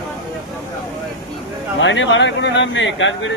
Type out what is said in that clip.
মাইনে বাড়ার কোনো নাম নেই, কাজ বেড়ে।